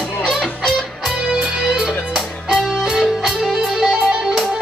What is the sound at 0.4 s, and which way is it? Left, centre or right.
Music, centre.